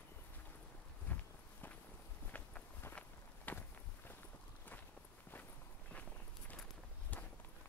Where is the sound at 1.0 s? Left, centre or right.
Left.